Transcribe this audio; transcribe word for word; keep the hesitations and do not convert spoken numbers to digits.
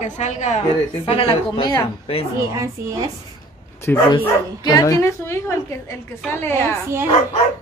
Que salga para la comida. Pena, sí, así es. Sí, pues. Sí. ¿Qué edad tiene su hijo el que, el que sale a...? Sí.